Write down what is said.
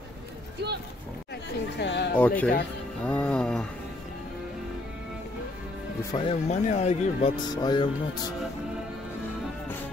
I think Okay. later. Ah. If I have money, I give, but I have not.